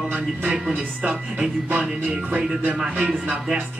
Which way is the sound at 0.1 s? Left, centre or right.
Right.